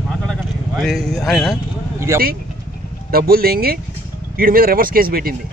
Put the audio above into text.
ఇది డబ్బులు తెంగి వీడి మీద రివర్స్ కేసు పెట్టింది.